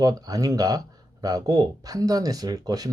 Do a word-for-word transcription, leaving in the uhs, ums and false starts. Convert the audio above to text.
것 아닌가 라고 판단했을 것입니다.